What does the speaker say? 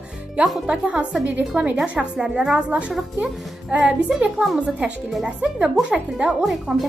Yaxud da ki, hansısa bir reklam edən şəxslərlə razılaşırıq ki, bizim reklamımızı təşkil eləsin və bu şəkildə o reklam.